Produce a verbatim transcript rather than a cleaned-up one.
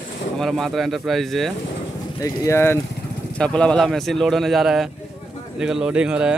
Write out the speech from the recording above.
हमारा मात्रा एंटरप्राइज है। एक यह छपला वाला मशीन लोड होने जा रहा है, देखो लोडिंग हो रहा है।